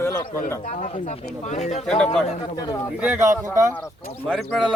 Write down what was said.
100 చెండపాడు. ఇదే కాకుండా మరిపెడల.